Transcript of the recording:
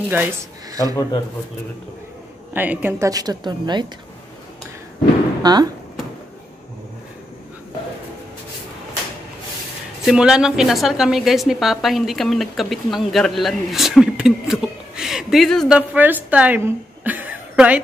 Guys. Albert, leave it. I can touch that one, right? Huh? Simula nang kinasal kami, guys, ni Papa, hindi kami nagkabit ng garland sa may pinto. This is the first time, right?